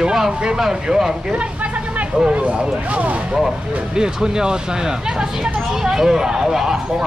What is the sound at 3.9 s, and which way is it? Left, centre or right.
Speech, centre.